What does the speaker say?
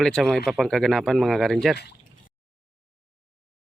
Ulit sa mga iba pang kaganapan, mga ka-ranger.